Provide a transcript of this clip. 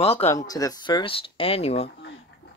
Welcome to the first annual.